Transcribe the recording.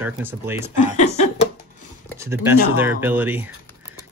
Darkness Ablaze packs to the best of their ability.